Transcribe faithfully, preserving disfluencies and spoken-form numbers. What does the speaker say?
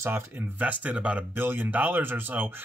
Invested about a billion dollars or so.